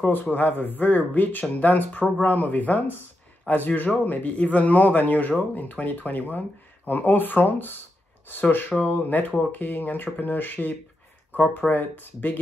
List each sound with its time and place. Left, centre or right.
0.1 s speech: left